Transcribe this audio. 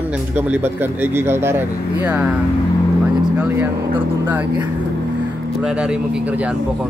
Yang juga melibatkan Egy Kaltara nih. Iya, banyak sekali yang tertunda gitu. Mulai dari mungkin kerjaan pokok.